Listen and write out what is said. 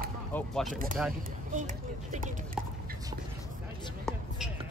Oh, watch it. Behind you. Oh, thank you.